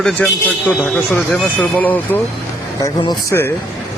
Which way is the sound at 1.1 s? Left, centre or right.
Left.